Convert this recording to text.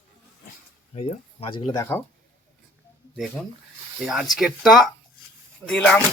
এই যে মাছগুলো দেখাও, দেখুন এই আজকেরটা দিলাম।